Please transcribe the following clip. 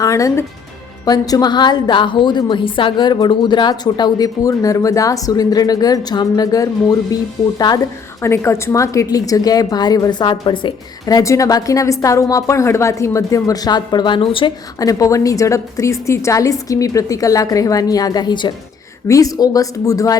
આણંદ, પંચમહાલ, દાહોદ, મહીસાગર, વડોદરા, છોટાઉદેપુર, નર્મદા, સુરેન્દ્રનગર, જામનગર, મોરબી, બોટાદ અને કચ્છમાં કેટલીક જગ્યાએ ભારે વરસાદ પડશે. રાજ્યના બાકીના વિસ્તારોમાં પણ હળવાથી મધ્યમ વરસાદ પડવાનો છે અને પવનની ઝડપ 30થી 40 કિમી પ્રતિ કલાક રહેવાની આગાહી છે. 20 ઓગસ્ટ બુધવારે.